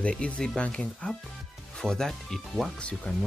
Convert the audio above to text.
The EazzyBanking app, for that it works. You can